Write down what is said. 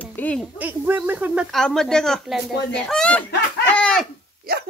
Ik ben goed met allemaal dingen. Hey.